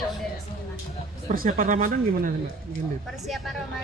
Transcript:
Udah, bismillah. Persiapan Ramadan gimana nih, Mbak? Mungkin Persiapan Ramadan.